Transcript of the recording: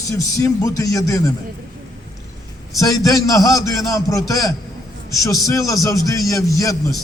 Всім бути єдиними. Цей день нагадує нам про те, що сила завжди є в єдності.